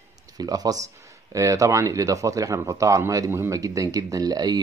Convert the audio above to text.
في القفص. طبعا الاضافات اللي إحنا بنحطها على المية دي مهمة جدا جدا لأي.